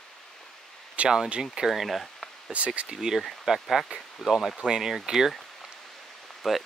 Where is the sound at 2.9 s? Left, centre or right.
Centre.